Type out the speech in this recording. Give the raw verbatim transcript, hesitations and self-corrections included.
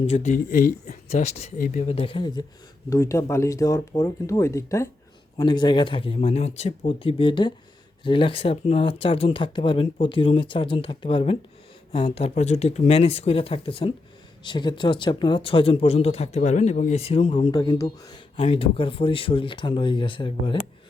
যদি এই জাস্ট এইভাবে দেখা যায় যে দুইটা বালিশ দেওয়ার পরেও কিন্তু ওই দিকটায় অনেক জায়গা থাকে, মানে হচ্ছে প্রতি বেডে রিল্যাক্সে আপনারা চারজন থাকতে পারবেন, প্রতি রুমে চারজন থাকতে পারবেন। তারপর যদি একটু ম্যানেজ করে থাকতে চান সেক্ষেত্রে হচ্ছে আপনারা ছয়জন পর্যন্ত থাকতে পারবেন। এবং এসি রুম, রুমটা কিন্তু আমি ঢোকার পরেই শরীর ঠান্ডা হয়ে গেছে একবারে।